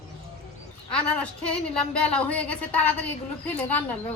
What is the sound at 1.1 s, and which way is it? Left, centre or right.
A woman's voice, centre.